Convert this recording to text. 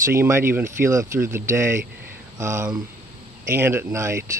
So you might even feel it through the day and at night.